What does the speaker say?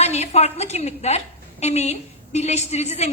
Yani farklı kimlikler emeğin birleştirici zemini.